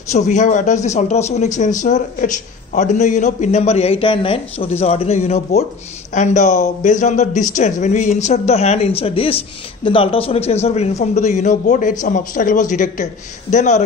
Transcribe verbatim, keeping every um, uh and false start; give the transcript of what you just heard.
So we have attached this ultrasonic sensor at Arduino Uno pin number eight and nine. So this is Arduino Uno board, and uh, based on the distance, when we insert the hand inside this, then the ultrasonic sensor will inform to the Uno board that some obstacle was detected. Then our